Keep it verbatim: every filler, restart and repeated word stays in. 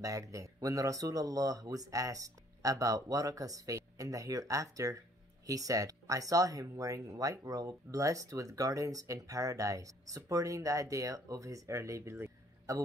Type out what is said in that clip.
Back then. When Rasulullah was asked about Waraqah's fate in the hereafter, he said, "I saw him wearing white robe, blessed with gardens in paradise," supporting the idea of his early belief. Abu.